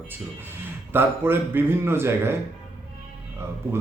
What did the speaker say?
ছিল। তারপরে বিভিন্ন জায়গায় পূর্ব।